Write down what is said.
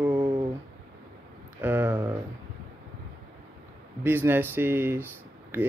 Businesses.